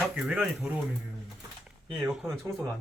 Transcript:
밖에 외관이 더러우면은 이 에어컨은 청소가 안.